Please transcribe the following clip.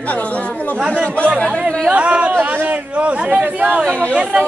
Está nervioso. Está nervioso. Está nervioso porque.